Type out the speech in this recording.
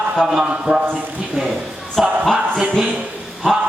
กัมมังประสิทธิเมสัพพะสิทธิภะ